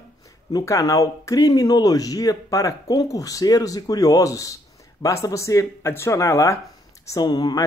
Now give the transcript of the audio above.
no canal Criminologia para Concurseiros e Curiosos. Basta você adicionar lá, são mais